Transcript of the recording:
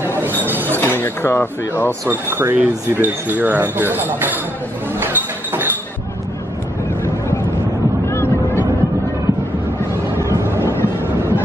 Just getting a coffee, also crazy busy around here.